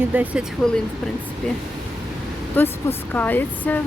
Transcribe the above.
10 хвилин, в принципі. Хтось спускається.